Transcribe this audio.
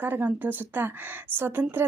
ನಮಸ್ಕಾರಗಳನ್ನು ತಿಳಿಸುತ್ತಾ, ಸ್ವತಂತ್ರ.